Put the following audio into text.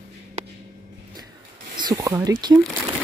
Сухарики.